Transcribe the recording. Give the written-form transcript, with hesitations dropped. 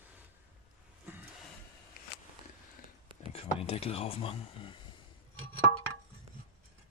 Dann können wir den Deckel drauf machen.